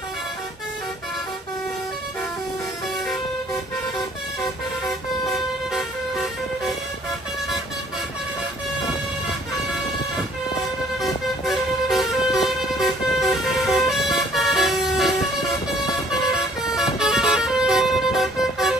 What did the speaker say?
(no speech)